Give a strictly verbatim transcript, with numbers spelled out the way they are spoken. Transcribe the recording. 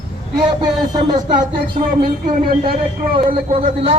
T A P S M S ನ ಅಧ್ಯಕ್ಷರು, milk union director ಹೇಳಲಿಕ್ಕೆ ಹೋಗೋದಿಲ್ಲ.